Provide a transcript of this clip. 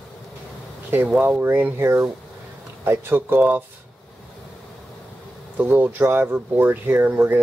Okay, while we're in here, I took off the little driver board here, and we're going